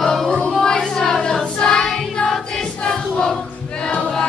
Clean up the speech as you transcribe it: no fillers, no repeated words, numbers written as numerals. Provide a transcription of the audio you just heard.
Hoe mooi zou dat zijn, dat is de gok wel.